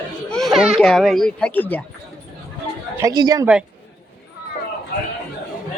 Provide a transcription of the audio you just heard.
કેમ કે હવે એ થાકી ગયા, થાકી ગયા ને ભાઈ.